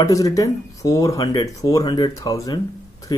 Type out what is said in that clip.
What is written? 400,000,